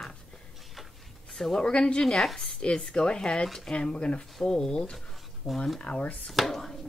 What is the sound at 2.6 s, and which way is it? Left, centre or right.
Speech, left.